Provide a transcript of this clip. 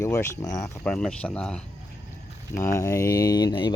Viewers, mga ka-farmers, sana may naiba.